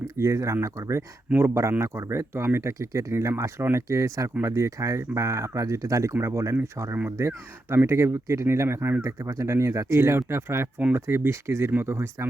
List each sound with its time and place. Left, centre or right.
0.2 s speech: right